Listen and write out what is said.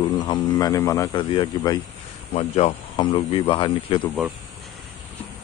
मैंने मना कर दिया कि भाई मत जाओ। हम लोग भी बाहर निकले तो बर्फ़।